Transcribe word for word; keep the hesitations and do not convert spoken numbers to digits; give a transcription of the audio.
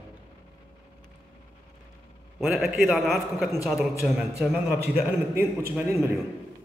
وأنا أكيد أنا عارفكم كتنتظروا الثمن، الثمن راه ابتداء من اثنين وثمانين مليون.